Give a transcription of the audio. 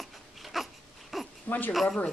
Once your rubber